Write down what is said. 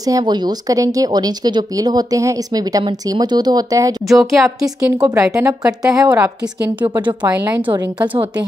हैं वो यूज़ करेंगे। ऑरेंज के जो पील होते हैं इसमें विटामिन सी मौजूद होता है जो कि आपकी स्किन को ब्राइटन अप करता है और आपकी स्किन के ऊपर जो फाइन लाइन्स और रिंकल्स होते।